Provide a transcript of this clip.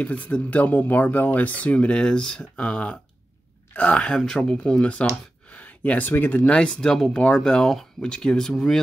If it's the double barbell, I assume it is. Having trouble pulling this off. Yeah, so we get the nice double barbell, which gives really